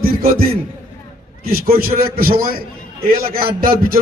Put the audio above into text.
দীর্ঘদিন কৈশোরের একটা সময় এই এলাকায় আড্ডার।